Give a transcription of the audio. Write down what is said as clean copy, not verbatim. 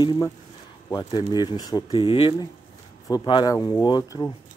Mínima, ou até mesmo soltei ele, foi para um outro.